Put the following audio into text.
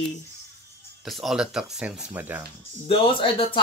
That's all the toxins, madam. Those are the